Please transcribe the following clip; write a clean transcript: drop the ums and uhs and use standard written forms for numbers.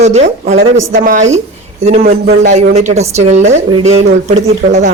ചോദ്യം വളരെ വിശദമായി ഇതിനു മുൻപുള്ള യൂണിറ്റ് ടെസ്റ്റുകളിൽ വീഡിയോയിൽ ഉൾപ്പെടുത്തിയിട്ടുള്ളതാണ്.